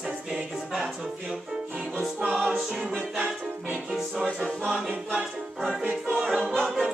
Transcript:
As big as a battlefield. He will squash you with that, make you sort of long and flat, perfect for a welcome.